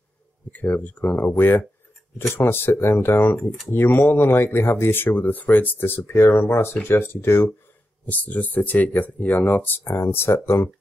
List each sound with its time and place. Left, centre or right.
0.5 s speech: left
8.0 s speech: left
9.8 s speech: left